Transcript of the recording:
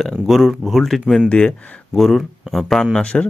গরুর ভুল ট্রিটমেন্ট দিয়ে গরুর প্রাণনাশের।